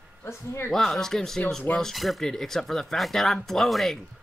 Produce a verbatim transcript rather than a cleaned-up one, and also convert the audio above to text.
Listen here, Wow, this game seems well scripted, except for the fact that I'm floating!